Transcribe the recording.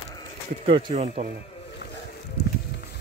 کِتھ کٲٹھۍ چھِ یِوان تُلنہٕ۔